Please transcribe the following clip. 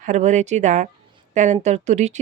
हरभऱ्याची डाळ, त्यानंतर तुरीची.